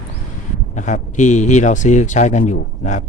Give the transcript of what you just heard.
นะครับที่เราซื้อใช้กันอยู่นะครับ